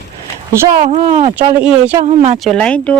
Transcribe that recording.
Zoj, tso li ib zoj mas tseem laib dua.